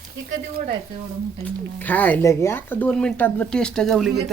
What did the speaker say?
हे कधी ओढायचं एवढं मोठं घेऊन आलं? काय लगे आता 2 मिनिटात टेस्ट गवली की.